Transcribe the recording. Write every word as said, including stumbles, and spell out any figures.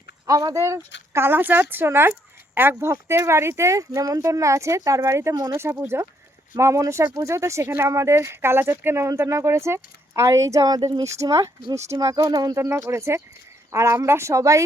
আমাদের কালাচাঁদ সোনার এক ভক্তের বাড়িতে নেমন্তন্ন আছে, তার বাড়িতে মনসা পুজো, মা মনসার পুজো। তো সেখানে আমাদের কালাচাঁদকে নেমন্তন্ন করেছে। আর এই যে আমাদের মিষ্টিমা, মিষ্টিমাকেও নেমন্তন্ন করেছে। আর আমরা সবাই।